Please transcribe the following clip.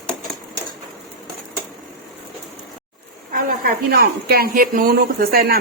เอาละค่ะพี่น้องแกงเห็ดหนูหนูก็จะใส่น้ำ